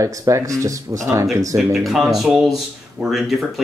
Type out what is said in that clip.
Specs just was time consuming. The consoles were in different places.